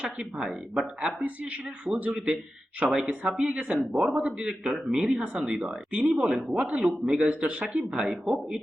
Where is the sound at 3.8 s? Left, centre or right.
Centre.